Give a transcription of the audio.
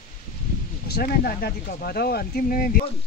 Kusamen da di ka ba do antim ne.